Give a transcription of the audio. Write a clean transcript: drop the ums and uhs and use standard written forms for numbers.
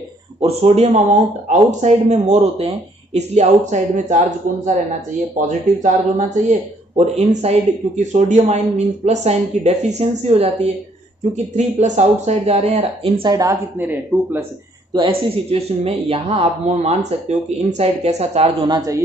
और sodium amount outside में मोर होते हैं, इसलिए आउटसाइड में चार्ज कौन सा रहना चाहिए, पॉजिटिव चार्ज होना चाहिए। और इनसाइड क्योंकि sodium ion mean plus ion की डेफिशिएंसी हो जाती है, क्योंकि 3+ आउटसाइड जा रहे हैं और इनसाइड आ कितने रहे हैं, 2+। तो ऐसी सिचुएशन में यहाँ आप मान सकते हो कि इनसाइड कैसा चार्ज होना चाहिए।